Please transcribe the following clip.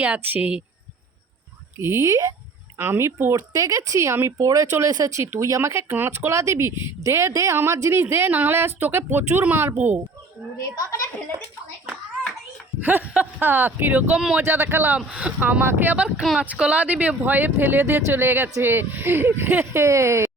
আছে। কি, আমি পড়তে গেছি, আমি পড়ে চলে এসেছি, তুই আমাকে কাঁচকলা দিবি? দে দে, আমার জিনিস দে, নাহলে আজ তোকে প্রচুর মারবো। ওরে বাবারে, ফেলে দে, পালাই পালাই। কিরকম মজা দেখালাম, আমাকে আবার কাঁচকলা দিবে, ভয়ে ফেলে দিয়ে চলে গেছে।